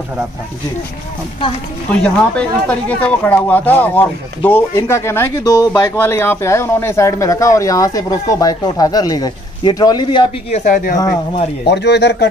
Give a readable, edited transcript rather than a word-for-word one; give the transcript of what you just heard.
खराब था जी। तो यहाँ पे इस तरीके से वो खड़ा हुआ था और दो, इनका कहना है कि दो बाइक वाले यहाँ पे आए, उन्होंने साइड में रखा और यहाँ से फिर उसको बाइक पे उठाकर ले गए। ये ट्रॉली भी आप ही की है शायद यहाँ पे? हाँ, हमारी है। और जो इधर।